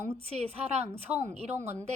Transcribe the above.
정치, 사랑, 성 이런 건데.